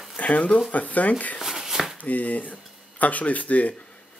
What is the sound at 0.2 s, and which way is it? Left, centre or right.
Speech, left.